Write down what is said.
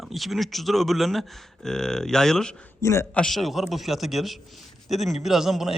2300 lira öbürlerine yayılır. Yine aşağı yukarı bu fiyata gelir. Dediğim gibi birazdan buna